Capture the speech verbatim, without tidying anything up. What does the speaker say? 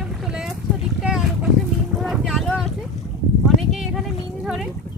চলে যাচ্ছে ওদিকটায়, আর ওপাশে মিন ধরার জালও আছে, অনেকেই এখানে মিন ধরে।